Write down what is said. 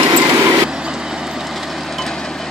(no speech)